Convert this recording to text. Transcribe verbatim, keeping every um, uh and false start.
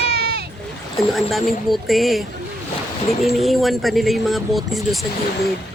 Ano, ang daming bote. Then iniiwan pa nila yung mga botes doon sa gilid.